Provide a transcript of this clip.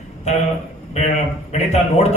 ಬೆಳೀತಾ ನೋಡ್ತಾ.